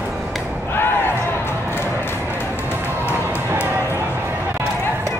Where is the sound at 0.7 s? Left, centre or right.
Left.